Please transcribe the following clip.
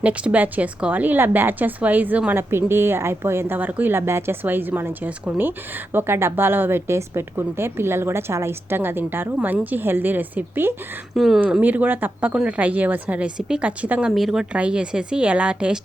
Next batch చేసుకోవాలి. ఇలా batches wise మన పిండి అయిపోయేంత వరకు ఇలా బ్యాచెస్ వైజ్ మనం చేసుకుని ఒక డబ్బాలో పెట్టేసి పెట్టుకుంటే పిల్లలు కూడా చాలా ఇష్టంగా తింటారు. మంచి హెల్దీ రెసిపీ, మీరు కూడా తప్పకుండా ట్రై చేయవలసిన రెసిపీ. ఖచ్చితంగా మీరు కూడా ట్రై చేసేసి ఎలా టేస్ట్.